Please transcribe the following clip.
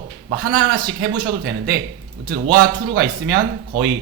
뭐 하나하나씩 해보셔도 되는데, 아무튼 or true가 있으면 거의.